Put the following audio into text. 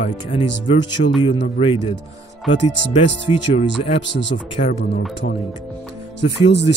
And is virtually unabraded, but its best feature is the absence of carbon or toning. The feels